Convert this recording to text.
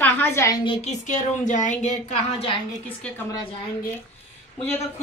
कहाँ जाएंगे, किसके रूम जाएंगे, कहाँ जाएंगे, किसके कमरा जाएंगे, मुझे तो।